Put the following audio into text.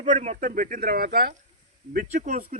పొడి మొత్తం పెట్టిన తర్వాత మిర్చి కోసుకుని.